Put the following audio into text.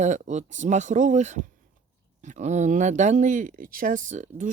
От з махрових на даний час дуже.